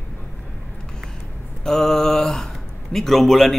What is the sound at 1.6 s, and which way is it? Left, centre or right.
Speech, centre.